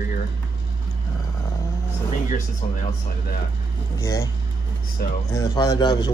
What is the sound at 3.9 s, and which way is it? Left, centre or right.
Speech, centre.